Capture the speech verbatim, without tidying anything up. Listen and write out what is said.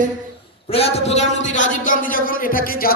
প্রয়াত প্রধানমন্ত্রী রাজীব গান্ধী যখন এটাকে।